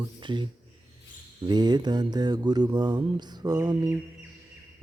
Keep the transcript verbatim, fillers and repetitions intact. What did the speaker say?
போற்றி. வேதாந்த குருவாம் சுவாமி.